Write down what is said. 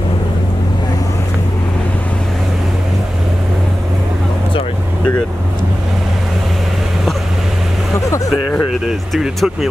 Sorry. You're good. There it is. Dude, it took me